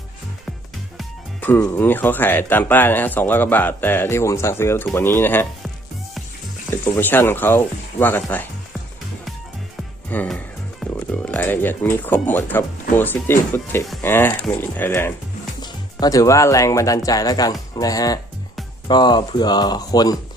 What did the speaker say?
นี่เขาขายตามป้ายนะฮะ200กว่าบาท แต่ที่ผมสั่งซื้อถูกกว่านี้นะฮะ เป็นโปรโมชั่นของเขาว่ากันไป ดูดูรายละเอียดมีครบหมดครับ Go City Food Tech Made in Thailand ก็ถือว่าแรงบันดาลใจแล้วกันนะฮะ ก็เผื่อคน